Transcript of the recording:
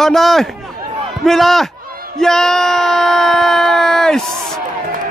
Oh no! Miller! Yes!